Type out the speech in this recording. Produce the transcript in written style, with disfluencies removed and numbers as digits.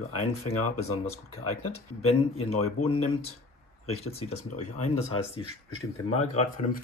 Für Anfänger besonders gut geeignet. Wenn ihr neue Bohnen nehmt, richtet sie das mit euch ein. Das heißt, sie bestimmt den Mahlgrad vernünftig.